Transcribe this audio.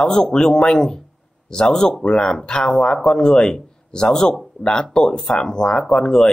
Giáo dục lưu manh, giáo dục làm tha hóa con người, giáo dục đã tội phạm hóa con người.